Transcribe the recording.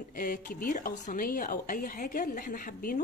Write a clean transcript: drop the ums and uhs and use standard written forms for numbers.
كبير أو صينية أو اي حاجة اللي إحنا حابينه.